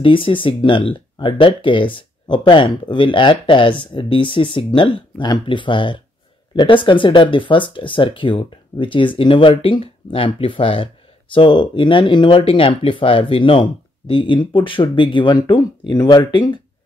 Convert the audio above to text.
DC signal, at that case, OpAmp will act as DC signal amplifier. Let us consider the first circuit, which is inverting amplifier. So in an inverting amplifier, we know the input should be given to inverting.